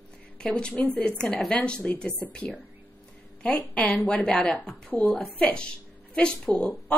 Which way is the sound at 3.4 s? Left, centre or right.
Centre.